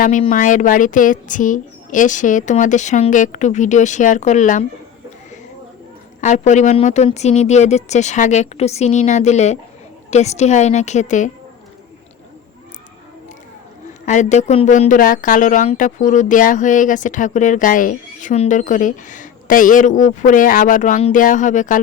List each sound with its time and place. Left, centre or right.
0.0 s a woman's voice: left
6.2 s speech: left
14.0 s a woman's voice: left